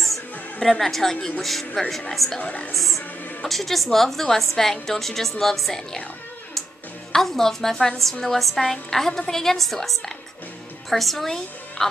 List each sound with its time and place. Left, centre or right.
0.6 s a woman's voice: centre
2.4 s a woman's voice: left
2.7 s a woman's voice: centre
7.1 s a woman's voice: centre
11.2 s a woman's voice: centre